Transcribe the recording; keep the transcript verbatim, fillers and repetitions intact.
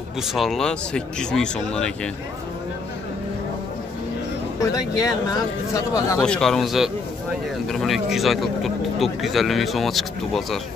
Gusarlar sakkiz yuz ming so'mdan ekan. Qo'chqorimizni bir million ikki yuz aytilib turibdi, to'qqiz yuz ellik ming so'mga chiqibdi bozor.